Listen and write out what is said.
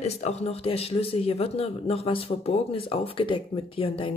Ist auch noch der Schlüssel. Hier wird noch was Verborgenes aufgedeckt mit dir und deinem.